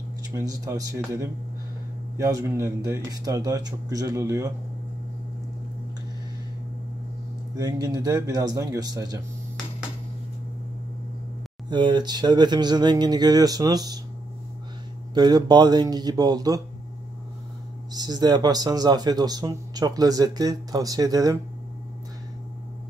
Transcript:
İçmenizi tavsiye ederim. Yaz günlerinde iftarda çok güzel oluyor. Rengini de birazdan göstereceğim. Evet, şerbetimizin rengini görüyorsunuz. Böyle bal rengi gibi oldu. Siz de yaparsanız afiyet olsun. Çok lezzetli, tavsiye ederim.